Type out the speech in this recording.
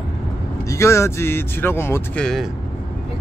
이겨야지. 지라고 하면 어떡해.